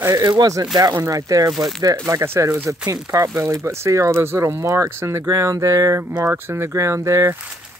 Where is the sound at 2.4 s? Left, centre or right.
Right.